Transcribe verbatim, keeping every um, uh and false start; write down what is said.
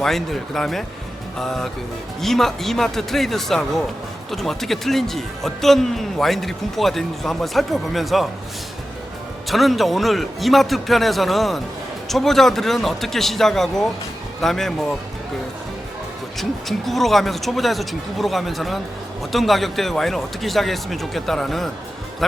와인들, 그 다음에 아, 그 이마, 이마트 트레이더스하고 또 좀 어떻게 틀린지, 어떤 와인들이 분포가 되는지도 한번 살펴보면서, 저는 이제 오늘 이마트 편에서는 초보자들은 어떻게 시작하고 그다음에 뭐 그 중, 중급으로 가면서, 초보자에서 중급으로 가면서는 어떤 가격대의 와인을 어떻게 시작했으면 좋겠다라는.